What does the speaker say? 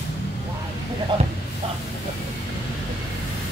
Ngoài.